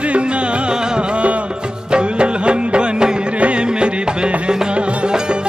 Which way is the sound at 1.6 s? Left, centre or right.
Right.